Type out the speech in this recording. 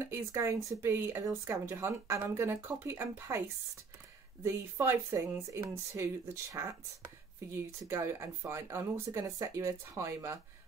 Is going to be a little scavenger hunt, and I'm going to copy and paste the 5 things into the chat for you to go and find. I'm also going to set you a timer.